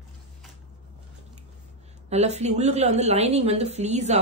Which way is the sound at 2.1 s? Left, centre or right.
Right.